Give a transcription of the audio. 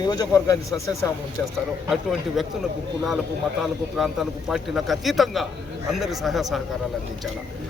నియోజకవర్గాన్ని సస్యశ్యామలం చేస్తారో అటువంటి వ్యక్తులకు కులాలకు, మతాలకు, ప్రాంతాలకు, పార్టీలకు అతీతంగా అందరి సహాయ సహకారాలు అందించాలి.